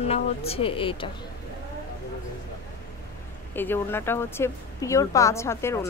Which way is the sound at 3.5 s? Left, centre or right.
Centre.